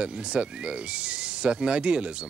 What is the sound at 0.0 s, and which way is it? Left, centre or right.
Speech, right.